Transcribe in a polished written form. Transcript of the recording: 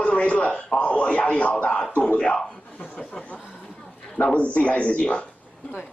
为什么没度了？哦，我压力好大，度不了。那不是自己害自己吗？对。